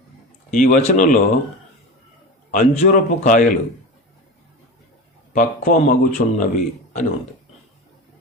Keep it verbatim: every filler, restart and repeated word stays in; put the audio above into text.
ఈ వచనంలో అంజూరపు కాయలు పక్వమగుచున్నవి అని ఉంది.